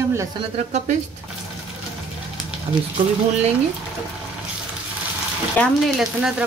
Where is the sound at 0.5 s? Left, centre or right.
Right.